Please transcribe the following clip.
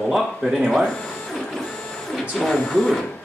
All up, but anyway, it's all good.